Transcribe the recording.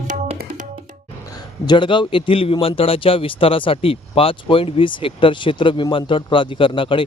जळगाव येथील विमानतळाच्या विस्तारासाठी 5.20 हेक्टर क्षेत्र विमानतळ प्राधिकरणाकडे.